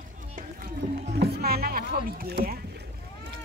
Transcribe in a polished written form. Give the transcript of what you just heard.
ស្មានហ្នឹងអាធំវិយា។